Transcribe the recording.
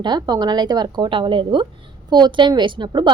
పొంగనాలు అయితే వర్కౌట్ అవ్వలేదు. ఫోర్త్ టైం వేసినప్పుడు.